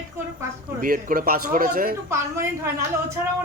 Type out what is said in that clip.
করে পাস করেছে। বিএড করে পাস করেছে। একটু পার্মানেন্ট হয়, নাহলে ও ছাড়া।